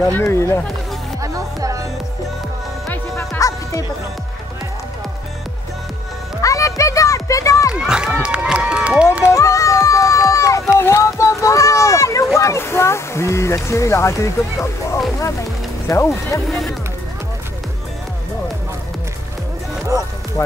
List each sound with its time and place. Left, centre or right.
0.0 s speech: left
0.3 s speech: left
1.2 s music: right
3.2 s music: left
6.4 s music: left
7.7 s run: centre
9.3 s run: left
10.8 s a sound: left
13.7 s speech: left
16.4 s speech: centre
20.4 s speech: left